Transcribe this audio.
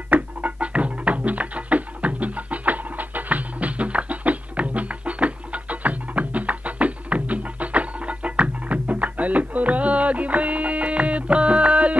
الفراق بيطال.